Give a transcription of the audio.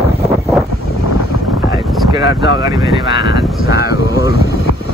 केटाहरू चाहिँ अगाडि फेरि।